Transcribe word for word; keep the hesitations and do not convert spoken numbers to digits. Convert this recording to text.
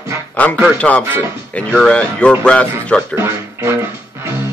I'm Kurt Thompson, and you're at Your Brass Instructor.